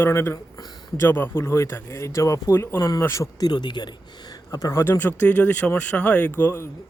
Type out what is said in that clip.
ধরনের জবা ফুল হয়ে থাকে। এই জবা ফুল অনন্য শক্তির অধিকারী। আপনার হজম শক্তির যদি সমস্যা হয়, এই।